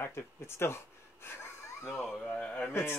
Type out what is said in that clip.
Active. It's still. No, I mean.